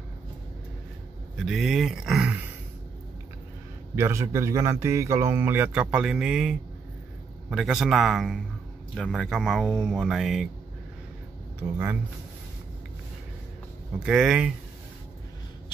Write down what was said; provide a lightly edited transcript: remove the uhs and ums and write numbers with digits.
Jadi biar supir juga nanti kalau melihat kapal ini mereka senang dan mereka mau naik. Tuh kan. Oke.